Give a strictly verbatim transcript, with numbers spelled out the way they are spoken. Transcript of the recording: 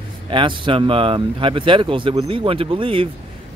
Ask some um, hypotheticals that would lead one to believe.